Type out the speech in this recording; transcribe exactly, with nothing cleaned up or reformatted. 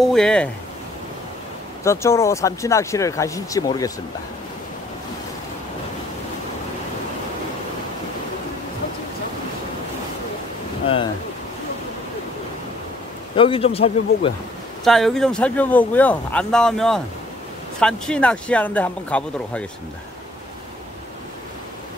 오후에 저쪽으로 삼치 낚시를 가실지 모르겠습니다. 예. 여기 좀 살펴보고요. 자, 여기 좀 살펴보고요. 안 나오면 삼치 낚시하는데 한번 가보도록 하겠습니다.